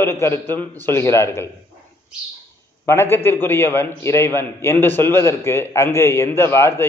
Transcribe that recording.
கருத்தும் சொல்கிறார்கள். வணக்கத்திற்குரியவன் இறைவன் என்று சொல்வதற்கு அங்கு எந்த வார்த்தை.